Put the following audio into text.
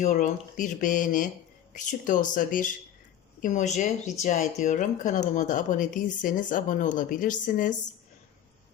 Yorum, bir beğeni, küçük de olsa bir emoji rica ediyorum. Kanalıma da abone değilseniz abone olabilirsiniz.